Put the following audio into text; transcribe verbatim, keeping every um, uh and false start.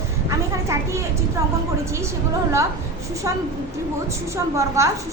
আমি এখানে চারটি চিত্র অঙ্কন করেছি, সেগুলো হলো সুষম ত্রিভুজ, সুষম বর্গ।